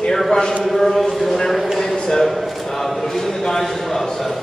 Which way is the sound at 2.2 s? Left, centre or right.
Centre.